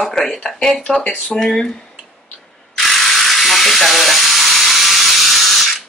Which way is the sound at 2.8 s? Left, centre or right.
Centre.